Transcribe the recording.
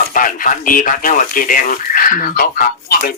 บ้านฝันดีครับ ยังว่าเจ๊แดง เขาขับว่าเป็น